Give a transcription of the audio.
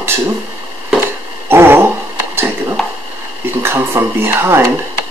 Two, or take it off. You can come from behind.